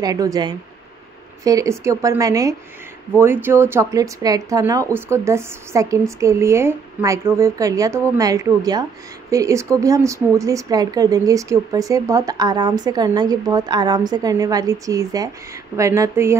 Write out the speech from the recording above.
Spread हो जाए। फिर इसके ऊपर मैंने वही जो चॉकलेट स्प्रेड था ना उसको 10 सेकंड्स के लिए माइक्रोवेव कर लिया, तो वो मेल्ट हो गया। फिर इसको भी हम स्मूथली स्प्रेड कर देंगे इसके ऊपर से। बहुत आराम से करना, ये बहुत आराम से करने वाली चीज़ है, वरना तो ये।